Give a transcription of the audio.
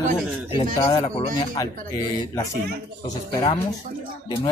En la entrada de la colonia La Cima. Los esperamos de 9.